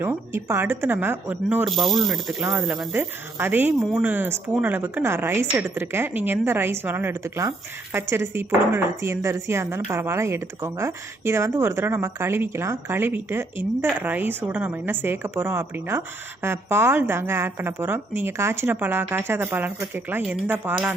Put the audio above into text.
இப்போ அடுத்து நம்ம இன்னொரு பவுல் ஒன்று எடுத்துக்கலாம். அதில் வந்து அதே 3 ஸ்பூன் அளவுக்கு நான் ரைஸ் எடுத்திருக்கேன். நீங்கள் எந்த ரைஸ் வேணாலும் எடுத்துக்கலாம். பச்சரிசி, புழுங்கல் அரிசி, எந்த அரிசியாக இருந்தாலும் பரவாயில்ல, எடுத்துக்கோங்க. இதை வந்து ஒரு தடவை நம்ம கழுவிக்கலாம். கழுவிட்டு இந்த ரைஸோடு நம்ம என்ன சேர்க்க போகிறோம் அப்படின்னா பால் தாங்க ஆட் பண்ண போகிறோம். நீங்கள் காய்ச்சின பாலா காய்ச்சாத பாலான்னு கூட கேட்கலாம். எந்த பாலாக